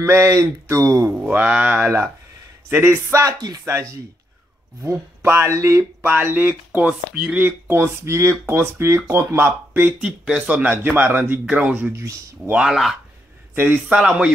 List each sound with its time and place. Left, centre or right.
0.0 s speech: right
1.1 s speech: right
3.1 s speech: right
3.3 s speech: right
3.6 s speech: right
6.0 s speech: right
7.6 s speech: right
9.4 s speech: right
9.9 s speech: centre
10.7 s speech: right
12.6 s speech: centre
13.6 s speech: right
13.9 s speech: centre